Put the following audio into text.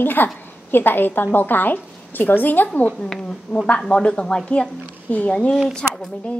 Là hiện tại toàn bò cái, chỉ có duy nhất một bạn bò đực ở ngoài kia. Thì như trại của mình đây.